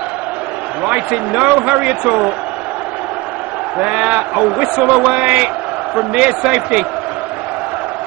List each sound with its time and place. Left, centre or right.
0.8 s a man's voice: right
3.8 s a man's voice: right